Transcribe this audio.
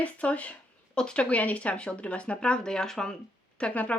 Jest coś, od czego ja nie chciałam się odrywać. Naprawdę, ja szłam tak naprawdę.